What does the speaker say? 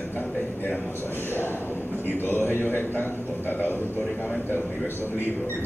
Representantes eran masones. Y todos ellos están constatados históricamente en los diversos libros.